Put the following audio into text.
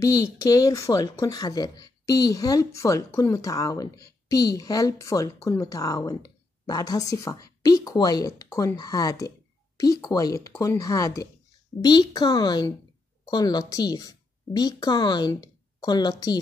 Be careful، كن حذر. Be helpful، كن متعاون. Be helpful، كن متعاون. بعدها صفة. Be quiet، كن هادئ. Be quiet، كن هادئ. Be kind، كن لطيف. Be kind، كن لطيف.